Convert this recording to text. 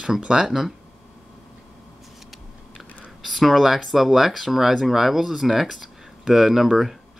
From Platinum. Snorlax Level X from Rising Rivals is next. The number